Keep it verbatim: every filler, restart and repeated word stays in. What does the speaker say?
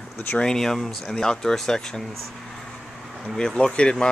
the geraniums, and the outdoor sections. And we have located my